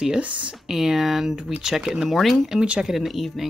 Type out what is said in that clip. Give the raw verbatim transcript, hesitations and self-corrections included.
And we check it in the morning and we check it in the evening.